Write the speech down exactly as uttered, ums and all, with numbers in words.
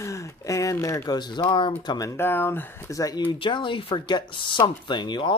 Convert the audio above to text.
And there goes his arm coming down, is that you generally forget something. You